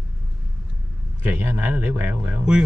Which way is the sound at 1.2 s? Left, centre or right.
Right.